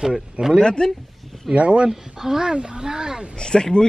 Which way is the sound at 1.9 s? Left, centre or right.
Centre.